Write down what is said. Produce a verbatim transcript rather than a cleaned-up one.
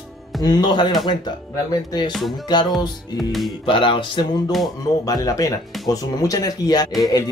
No salen a cuenta, realmente son muy caros y para este mundo no vale la pena. Consume mucha energía, eh, el